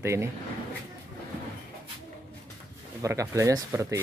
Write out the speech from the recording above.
Ini perkabelannya seperti